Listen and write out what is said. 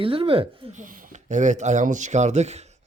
Gelir mi? Evet, ayağımızı çıkardık.